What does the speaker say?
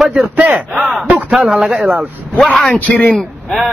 Ma jirtee, bugtaan ha laga ilaaliso. Waxaan jirin.